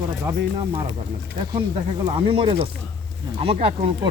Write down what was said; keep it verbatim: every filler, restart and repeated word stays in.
করা যাবেই না, মারা যাবে না। এখন দেখা গেল আমি মরে যাচ্ছি, আমাকে আক্রমণ।